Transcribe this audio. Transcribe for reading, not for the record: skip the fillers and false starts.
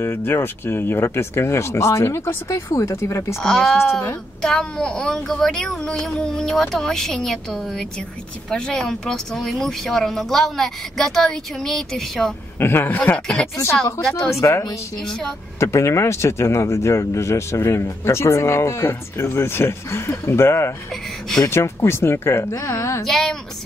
Девушки европейской внешности. А они, мне кажется, кайфуют от европейской внешности, да? Там он говорил, ну у него там вообще нету этих типажей, он просто, ну ему все равно. Главное, готовить умеет и все. Он так и написал, Слушай, похож на готовить умеет, и все. Ты понимаешь, что тебе надо делать в ближайшее время? Учиться Какую науку готовить. Изучать? Да. Причем вкусненькая. Да. Я им.